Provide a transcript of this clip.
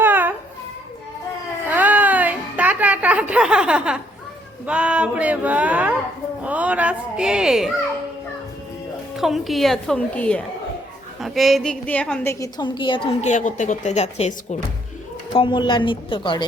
ওই tata tata. বাপ রে বাপ, ওর আজকে থমকিয়া থমকিয়া। ওকে এদিক দিয়ে এখন দেখি থমকিয়া থমকিয়া করতে করতে যাচ্ছে স্কুল। কমলা নৃত্য করে।